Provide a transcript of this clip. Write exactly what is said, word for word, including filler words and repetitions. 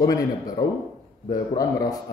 ቆመን የነበረው በቁርአን ምዕራፍ።